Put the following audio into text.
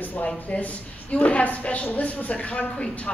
Like this. You would have special, this was a concrete top.